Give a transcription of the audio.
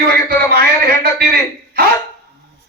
ಹೋಗಿರ್ತದ ಮಾಯದ ಹೆಣ್ಣತ್ತೀರಿ. ಹೌದ್.